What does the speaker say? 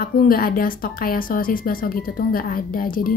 Aku nggak ada stok kayak sosis bakso gitu tuh nggak ada. Jadi